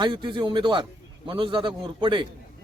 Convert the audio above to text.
महायुतीचे उमेदवार मनोजदादा घोरपडे.